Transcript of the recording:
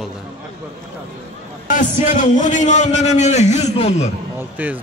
Rossiyada uning nomidan ham yana 100 dollar. 600.